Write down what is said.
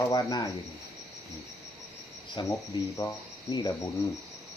าวนาอยู่นี่ สงบดีบ่ นี่แหละบุญ